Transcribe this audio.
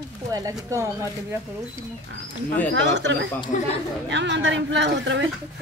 Pues aquí como vamos a terminar por último. No, ya te va a poner panzoncito otra vez. Ya vamos a andar inflado otra vez.